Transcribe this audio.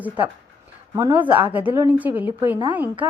మనోజ్ ఆ గదిలో నుంచి వెళ్ళిపోయినా ఇంకా.